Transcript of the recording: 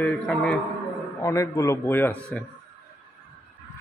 এখানে অনেকগুলো বই আছে।